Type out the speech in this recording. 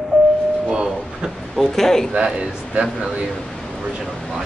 Whoa. Okay. That is definitely original.